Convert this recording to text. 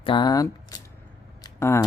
การ์ด